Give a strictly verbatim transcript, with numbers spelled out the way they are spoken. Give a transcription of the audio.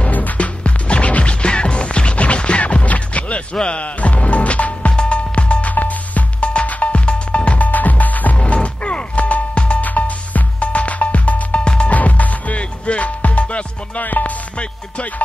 Let's ride. Big Vic, that's my name. Make and take.